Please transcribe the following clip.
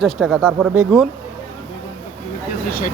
50 টাকা। তারপরে বেগুন?